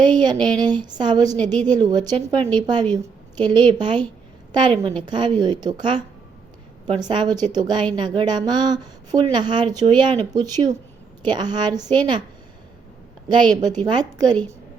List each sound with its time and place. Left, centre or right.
0.0 s a woman's voice: centre
7.1 s a woman's voice: centre
13.2 s a woman's voice: centre